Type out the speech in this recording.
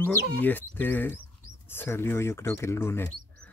Y este salió yo creo que el lunes.